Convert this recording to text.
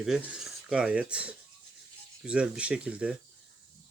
Gibi gayet güzel bir şekilde.